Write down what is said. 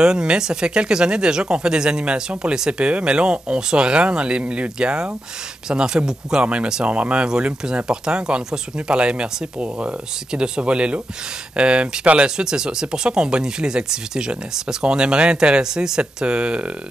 Mais ça fait quelques années déjà qu'on fait des animations pour les CPE, mais là, on se rend dans les milieux de garde, puis ça en fait beaucoup quand même. C'est vraiment un volume plus important, encore une fois soutenu par la MRC pour ce qui est de ce volet-là. Puis par la suite, c'est ça. C'est pour ça qu'on bonifie les activités jeunesse, parce qu'on aimerait intéresser cette